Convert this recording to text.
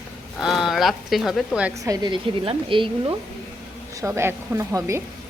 রাত্রে হবে, তো এক সাইডে রেখে দিলাম। এইগুলো সব এখন হবে।